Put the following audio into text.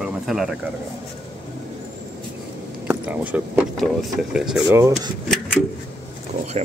Para comenzar la recarga. Quitamos el puerto CCS2, cogemos.